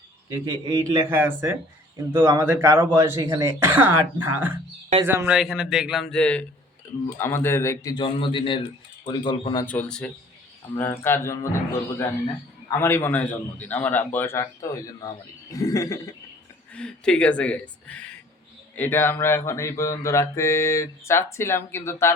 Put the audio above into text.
কেকে 8 লেখা আছে, কিন্তু আমাদের কারো বয়স এখানে 8 না। গাইজ, আমরা এখানে দেখলাম যে আমাদের একটি জন্মদিনের পরিকল্পনা চলছে। আমরা কার জন্মদিন করবো জানি না, আমারই মনে হয় জন্মদিন। আমার বয়স 8 তো, ওই জন্য আমারই। ঠিক আছে গাইজ, এটা আমরা এখন এই পর্যন্ত রাখতে চাচ্ছিলাম, কিন্তু তার।